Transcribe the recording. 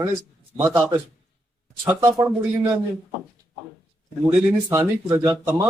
મત આપે છે, છતાં પણ બોડેલીના બોડેલીની સ્થાનિક પ્રજા તમામ.